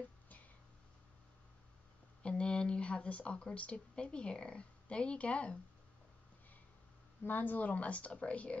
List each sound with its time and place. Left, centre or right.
2.2 s a sound: left
2.8 s speech: left
7.2 s speech: left